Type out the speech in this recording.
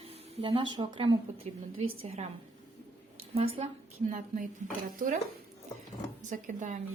Для нашого крему потрібно 200 г масла кімнатної температури. Закидаємо.